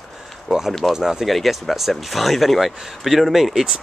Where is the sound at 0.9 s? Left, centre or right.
Centre.